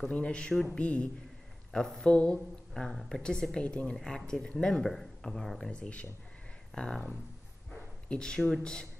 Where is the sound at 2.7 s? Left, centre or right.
Centre.